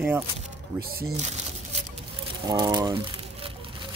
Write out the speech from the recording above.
Receipt on.